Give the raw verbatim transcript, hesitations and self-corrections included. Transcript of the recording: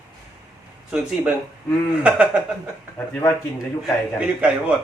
สู่ เอฟ ซี เบิ่ง อืมแต่ที่ว่ากินก็อยู่ไกลกัน ก็อยู่ไกลโพด